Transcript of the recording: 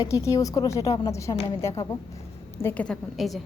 কী কী use করবো সেটাও আপনাদের সামনে আমি দেখাবো, দেখতে থাকুন। এই যে।